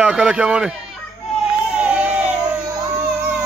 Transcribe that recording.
Collect your money.